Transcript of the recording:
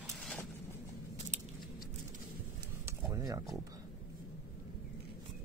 Euer Jakob.